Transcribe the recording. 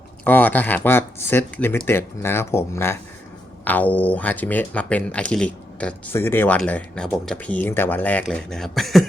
ก็ถ้าหากว่าเซต limited นะครับผมนะ เอาฮาจิเมะมาเป็นอะคริลิกจะซื้อ day one เลยนะครับผมจะ pre ตั้งแต่วันแรกเลยนะครับ